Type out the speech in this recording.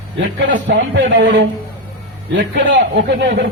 ఎక్కడ స్టాంపేడ్ అవ్వడం, ఎక్కడ ఒకరినొకరు.